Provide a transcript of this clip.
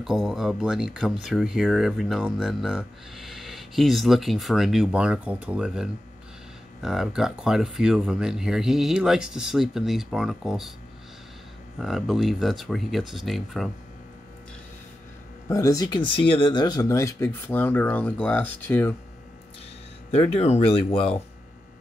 Blenny come through here every now and then. He's looking for a new barnacle to live in. I've got quite a few of them in here. He likes to sleep in these barnacles. I believe that's where he gets his name from. But as you can see, there's a nice big flounder on the glass too. They're doing really well.